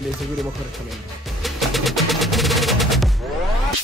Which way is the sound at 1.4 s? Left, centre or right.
Centre.